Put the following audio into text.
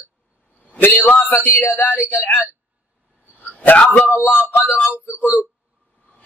بالإضافة إلى ذلك العالم، فعظم الله قدره في القلوب.